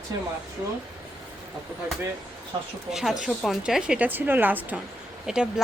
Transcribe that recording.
মাত্র তারপর থাকবে 750। 750। এটা ছিল লাস্ট অন। এটা।